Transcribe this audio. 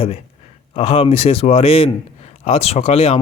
হবে। আহা Mrs Warren, আজ সকালে।